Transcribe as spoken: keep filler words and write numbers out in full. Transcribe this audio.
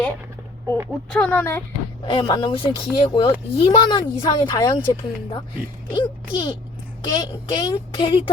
오천 원에 만나볼 수 있는 기회고요. 이만 원 이상의 다양한 제품입니다. 인기 게임, 게임 캐릭터.